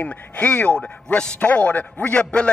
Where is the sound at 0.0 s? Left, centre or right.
Left.